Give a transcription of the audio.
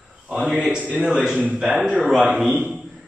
On your next inhalation, bend your right knee.